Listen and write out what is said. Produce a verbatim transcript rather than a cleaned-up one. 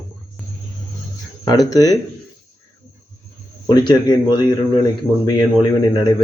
அடுத்து ஒளிச்சேர்க்கையின் போது இருள்வினைக்கு முன்பு ஏன் ஒளிவினை நடைபெறுகிறது?